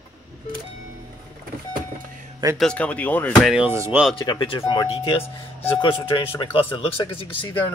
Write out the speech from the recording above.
And it does come with the owner's manuals as well. Check out pictures for more details. This is, of course, what your instrument cluster looks like, as you can see there on